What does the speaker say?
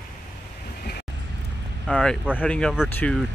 All right, we're heading over to